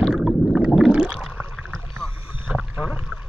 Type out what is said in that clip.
Ha?